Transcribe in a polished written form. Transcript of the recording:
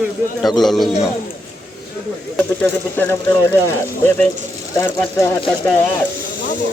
ઢગલો લૂઝનો. 85, 95, 95, 2, 3, 4, 5, 6, 7, 8, 9, 8.